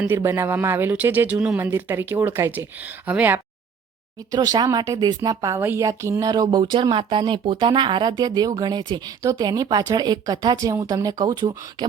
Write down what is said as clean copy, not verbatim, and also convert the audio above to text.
મંદિર બનાવવામાં આવેલું છે, જે જૂનું મંદિર તરીકે ઓળખાય છે. હવે આપ મિત્રો, શા માટે દેશના પાવૈયા, કિન્નરો બહુચર માતાને પોતાના આરાધ્ય દેવ ગણે છે? તો તેની પાછળ એક કથા છે, હું તમને કહું છું કે.